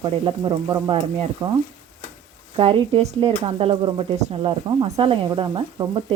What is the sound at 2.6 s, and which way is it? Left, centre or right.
Speech, right.